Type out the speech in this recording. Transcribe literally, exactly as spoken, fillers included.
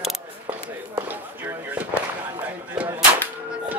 You're, you're the point of contact on that.